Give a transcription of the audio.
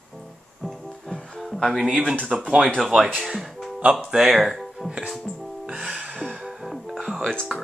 I mean, even to the point of like up there. Oh, it's great.